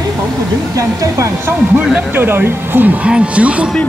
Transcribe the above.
Bỏng của những chàng trai vàng sau 10 năm chờ đợi cùng hàng triệu con tim.